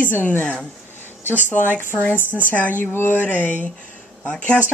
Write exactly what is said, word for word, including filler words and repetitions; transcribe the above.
Season them, just like, for instance, how you would a, a cast